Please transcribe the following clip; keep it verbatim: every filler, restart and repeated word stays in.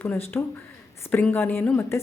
ಸ್ಪೂನಷ್ಟು spring onion ಮತ್ತು.